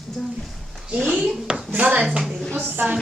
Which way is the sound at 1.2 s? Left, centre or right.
Centre.